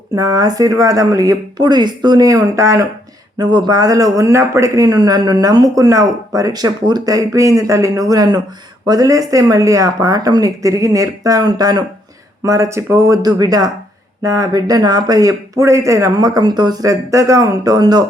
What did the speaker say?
నా ఆశీర్వాదములు ఎప్పుడు ఇస్తూనే ఉంటాను. నువ్వు బాధలో ఉన్నప్పటికీ నేను నన్ను నమ్ముకున్నావు. పరీక్ష పూర్తి అయిపోయింది తల్లి. నువ్వు నన్ను వదిలేస్తే మళ్ళీ ఆ పాఠం నీకు తిరిగి నేర్పుతూ ఉంటాను. మరచిపోవద్దు బిడ్డ. నా బిడ్డ నాపై ఎప్పుడైతే నమ్మకంతో శ్రద్ధగా ఉంటుందో.